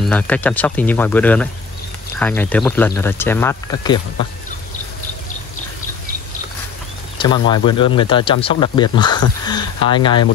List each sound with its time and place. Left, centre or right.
0.0 s speech: centre
7.2 s speech: centre